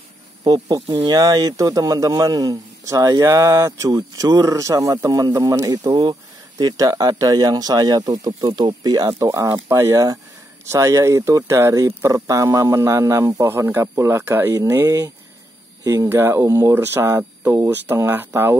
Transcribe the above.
Pupuknya itu teman-teman, saya jujur sama teman-teman itu tidak ada yang saya tutup-tutupi atau apa ya. Saya itu dari pertama menanam pohon kapulaga ini hingga umur 1,5 tahun.